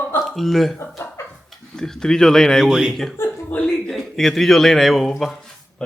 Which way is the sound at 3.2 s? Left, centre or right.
Left.